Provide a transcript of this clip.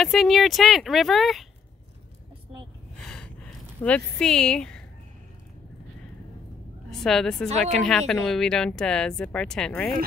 What's in your tent, River? A snake. Let's see. So this is what can happen when we don't zip our tent, right?